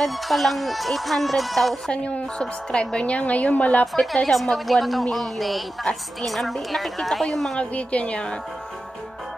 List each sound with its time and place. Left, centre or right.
0.0 s speech: centre
1.9 s a woman's voice: left
3.8 s speech: centre
7.5 s a woman's voice: left